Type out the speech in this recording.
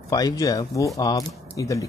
5 जो है वो आप इधर लिख।